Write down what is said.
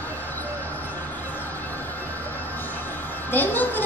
デンマーク。